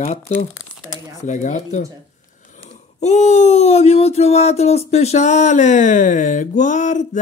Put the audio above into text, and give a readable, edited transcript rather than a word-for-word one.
Gatto. Stregatto. Stregatto. Oh, abbiamo trovato lo speciale! Guarda!